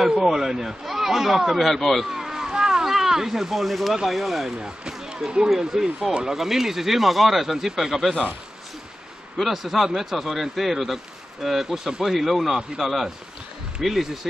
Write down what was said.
Ühel pool on ju? On rohkem ühel pool? Teisel pool nagu väga ei ole, on ju? See kuhi on siinpool, aga millises ilmakaares on sipelgapesa? Kuidas sa saad metsas orienteeruda, kus on põhi, lõuna, ida, lääs? Millisesse